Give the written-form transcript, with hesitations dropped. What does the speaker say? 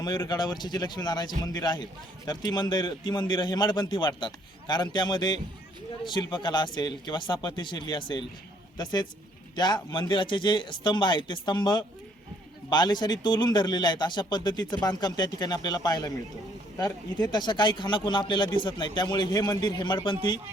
मयूरगडावरचे जे लक्ष्मीनारायणाचे मंदिर आहेत, तर ती मंदिरं हेमाडपंथी वाटतात, कारण त्यामध्ये शिल्पकला असेल किंवा स्थापत्यशैली असेल, तसेच त्या मंदिराचे जे स्तंभ आहेत ते स्तंभ बालिशांनी तोलून धरलेले आहेत, अशा पद्धतीचं बांधकाम त्या ठिकाणी आपल्याला पाहायला मिळतं. तर इथे तशा काही खानाखुणा आपल्याला दिसत नाही, त्यामुळे हे मंदिर हेमाडपंथी.